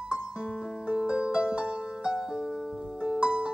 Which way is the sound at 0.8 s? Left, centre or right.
Centre.